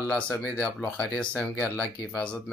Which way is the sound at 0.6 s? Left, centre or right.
Left.